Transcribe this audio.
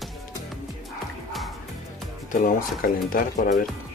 Ahorita lo vamos a calentar para ver.